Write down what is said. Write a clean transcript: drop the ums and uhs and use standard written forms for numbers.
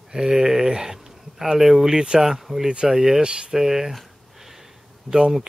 Ale ulica jest, domki.